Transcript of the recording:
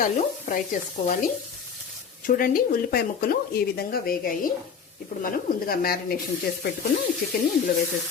Fry చేసుకోవాలి. చూడండి, ఉల్లిపాయ ముక్కలు ఈ విధంగా వేగాయి. ఇప్పుడు మనం ముందుగా మ్యారినేషన్ చేసి పెట్టుకున్న చికెన్ని ఇందులో వేసేసుకోవాలి.